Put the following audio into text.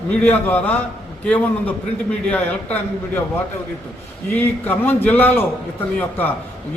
media ద్వారా, కేవలం print media, electronic media, whatever it, ఈ ఖమ్మం జిల్లాలో ఇతని యొక్క